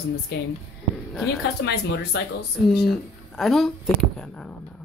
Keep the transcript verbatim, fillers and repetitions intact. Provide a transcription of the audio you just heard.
In this game. Can you customize motorcycles? Mm, I don't think you can. I don't know.